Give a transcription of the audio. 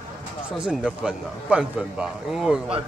算是你的粉啊，半粉吧，因为我。